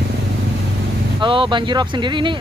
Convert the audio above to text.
Kalau banjir rob sendiri ini